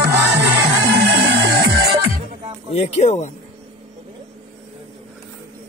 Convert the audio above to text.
ये के हुआ?